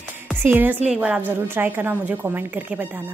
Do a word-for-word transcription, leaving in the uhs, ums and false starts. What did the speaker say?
Seriously एक बार आप ज़रूर ट्राई करना और मुझे कमेंट करके बताना।